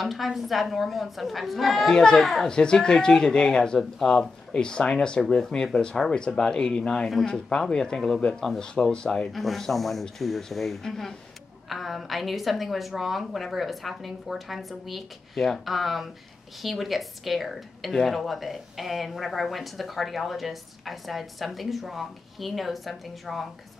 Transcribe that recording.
Sometimes it's abnormal and sometimes normal. He has his EKG today has a sinus arrhythmia, but his heart rate's about 89, which is probably, I think, a little bit on the slow side for someone who's 2 years of age. I knew something was wrong whenever it was happening 4 times a week. Yeah. He would get scared in the middle of it. And whenever I went to the cardiologist, I said, something's wrong. He knows something's wrong because